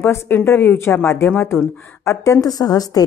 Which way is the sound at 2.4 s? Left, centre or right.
Left.